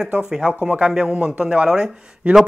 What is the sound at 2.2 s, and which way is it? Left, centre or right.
Speech, right.